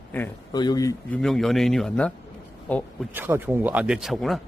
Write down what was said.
예, 여기 유명 연예인이 왔나? 차가 좋은 거. 아, 내 차구나.